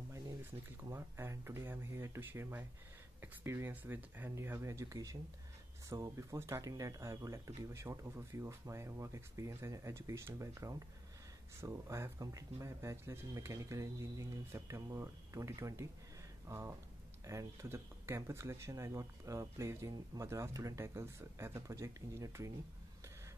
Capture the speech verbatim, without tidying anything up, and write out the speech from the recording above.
My name is Nikhil Kumar and today I'm here to share my experience with Henry Harvin Education. So before starting that, I would like to give a short overview of my work experience and educational background. So I have completed my bachelor's in mechanical engineering in September twenty twenty, uh, and through the campus selection I got uh, placed in Madras Tool and Tackles as a project engineer trainee.